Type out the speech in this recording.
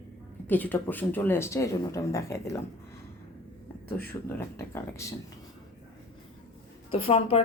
কিছুটা পোর্শন চলে আসছে, এই জন্য ওটা আমি দেখাই দিলাম। এত সুন্দর একটা কালেকশন। তো ফ্রন্ট পার্ট।